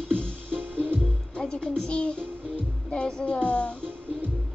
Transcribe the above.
As you can see, there's a